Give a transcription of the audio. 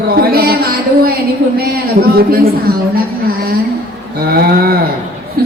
คุณแม่มาด้วย อันนี้คุณแม่แล้วก็พี่สาวนะคะ อ่า